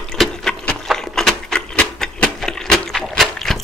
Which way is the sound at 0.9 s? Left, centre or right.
Centre.